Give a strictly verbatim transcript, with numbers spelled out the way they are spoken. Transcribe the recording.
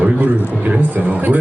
얼굴을 공개를 했어요. 노래.